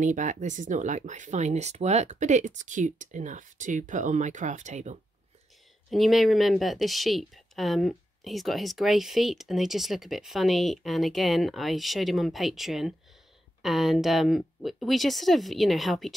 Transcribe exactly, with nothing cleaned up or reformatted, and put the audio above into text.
Back. This is not like my finest work, but it's cute enough to put on my craft table. And you may remember this sheep, um, he's got his grey feet and they just look a bit funny. And again, I showed him on Patreon, and um, we, we just sort of, you know, help each